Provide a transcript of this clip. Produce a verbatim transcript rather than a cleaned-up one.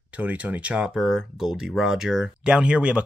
Tony Tony Chopper, Gol D. Roger. Down here we have a